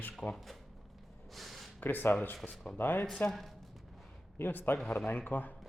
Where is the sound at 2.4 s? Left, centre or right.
Centre.